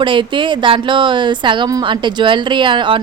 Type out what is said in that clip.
ఇప్పుడైతే దాంట్లో సగం అంటే జ్యువెలరీ.